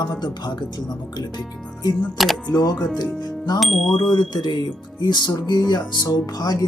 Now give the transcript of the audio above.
ഭാഗത്തിൽ നമുക്ക് ലഭിക്കുന്നത്. ഇന്നത്തെ ലോകത്തിൽ നാം ഓരോരുത്തരെയും ഈ സ്വർഗീയ സൗഭാഗ്യ.